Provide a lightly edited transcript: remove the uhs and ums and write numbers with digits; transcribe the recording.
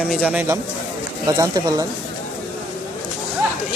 আমি জানাইলাম বা জানতে পারলেন। তো।